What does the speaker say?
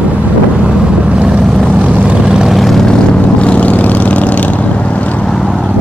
(no speech)